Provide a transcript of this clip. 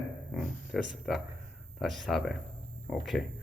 됐어. 자, 다시 400. 오케이.